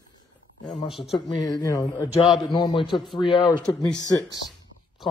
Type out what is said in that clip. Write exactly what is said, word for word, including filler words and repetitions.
Yeah, it must have took me, you know, a job that normally took three hours took me six.